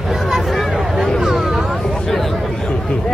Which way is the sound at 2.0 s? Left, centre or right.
Centre.